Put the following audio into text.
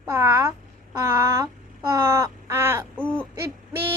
ปอ ปอ ปออาอูอิปี